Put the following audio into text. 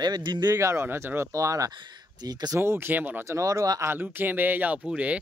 ဒီနေ့ကတော့နော် ကျွန်တော်တို့သွားတာ ဒီကန်စွန်းဥခင်းပေါ့နော်။ ကျွန်တော်တို့က အာလူးခင်းပဲရောက်ဖူးတယ်။